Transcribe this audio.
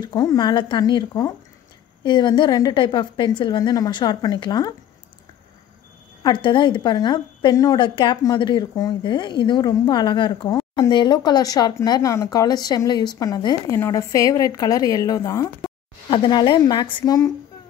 இருக்கும், மேலே தண்ணி இருக்கும். இது வந்து ரெண்டு type of pencil வந்து நம்ம ஷார்ப் பண்ணிக்கலாம். அடுத்ததாக இது பாருங்கள், பென்னோட கேப் மாதிரி இருக்கும் இது. இதுவும் ரொம்ப அழகாக இருக்கும். அந்த yellow colour sharpener நான் காலேஜ் டைமில் யூஸ் பண்ணது. என்னோடய favourite colour yellow தான். அதனால் மேக்ஸிமம்.